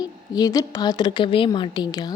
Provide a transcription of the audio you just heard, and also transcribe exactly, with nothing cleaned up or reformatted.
எதிர்பார்த்துருக்கவே மாட்டீங்க.